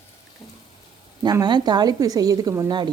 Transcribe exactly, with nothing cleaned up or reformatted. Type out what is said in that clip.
நம்ம தாளிப்பு செய்யறதுக்கு முன்னாடி.